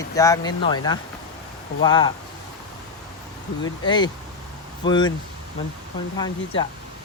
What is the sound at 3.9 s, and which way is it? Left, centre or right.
Speech, centre.